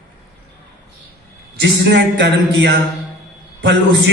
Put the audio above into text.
जिसने कर्म किया फल उसी।